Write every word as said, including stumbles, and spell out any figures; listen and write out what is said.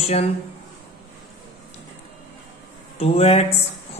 Two x.